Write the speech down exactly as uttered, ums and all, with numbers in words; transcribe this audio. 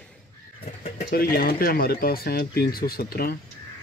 Sir यहाँ पे हमारे पास हैं तीन सौ सत्रह।